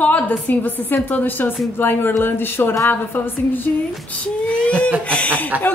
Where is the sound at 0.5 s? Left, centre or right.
Left.